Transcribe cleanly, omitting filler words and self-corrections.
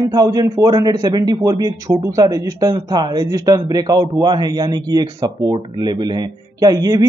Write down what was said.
9474 भी एक छोटू सा रेजिस्टेंस था, रेजिस्टेंस ब्रेकआउट हुआ है, यानी कि एक सपोर्ट लेवल है। क्या ये भी